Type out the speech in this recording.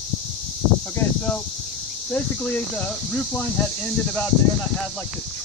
Okay, so basically the roof line had ended about there, and I had like this